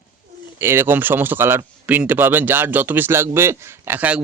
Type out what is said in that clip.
এরকম সমস্ত কালার প্রিন্টে পাবেন। যার যত পিস লাগবে এক এক।